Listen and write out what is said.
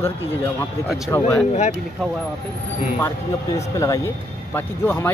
उधर कीजिए, वहाँ पे देखिए लिखा हुआ है, भी लिखा हुआ है वहाँ पे, पार्किंग अपने इस पे लगाइए। बाकी जो हमारी।